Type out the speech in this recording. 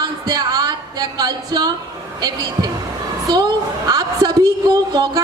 Their art, their culture, everything. So आप सभी को मौका।